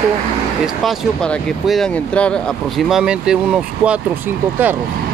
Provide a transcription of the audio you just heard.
Espacio para que puedan entrar aproximadamente unos 4 o 5 carros.